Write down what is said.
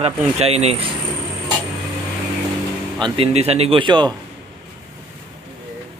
Pong Chinese. Antindi sa negosyo.